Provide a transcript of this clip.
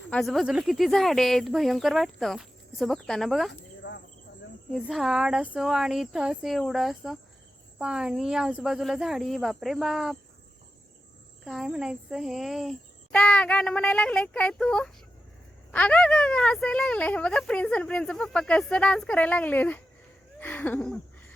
आजूबाजूला किती झाडे आहेत, भयंकर वाटतं असं बघताना. बघा, हे झाड असं आणि इथं असं एवढं असं पाणी, आजूबाजूला झाडी, बापरे बाप, काय म्हणायचं हे. त्या गाणं म्हणायला लागलंय काय तू? अगं अगं अगं, हसायला लागलंय. हे बघा, प्रिन्स आणि प्रिन्स पप्पा कसं डान्स करायला लागले.